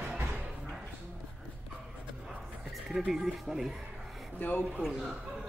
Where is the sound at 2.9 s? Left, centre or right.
Centre.